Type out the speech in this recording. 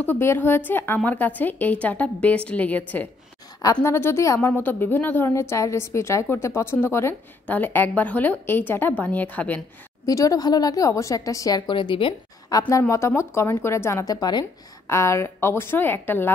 বের হয়েছে। আমার কাছে এই চাটা বেস্ট লেগেছে। আপনারা যদি আমার মতো বিভিন্ন ধরনের চায়ের রেসিপি ট্রাই করতে পছন্দ করেন তাহলে একবার হলেও এই চাটা বানিয়ে খাবেন। ভিডিওটা ভালো লাগলে অবশ্যই একটা শেয়ার করে দিবেন, আপনার মতামত কমেন্ট করে জানাতে পারেন, আর অবশ্যই একটা।